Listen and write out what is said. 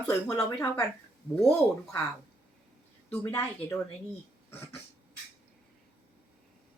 สวยของคนเราไม่เท่ากันโว้ดูข่าว ดูไม่ได้เดี๋ยวโดนไอ้นี่